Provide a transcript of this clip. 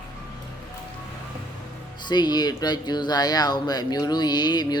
စစ်ရေးအတွက်ကြိုးစားရအောင်မဲ့မျိုးတို့ရေမျိုး။